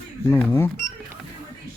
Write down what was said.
Ну.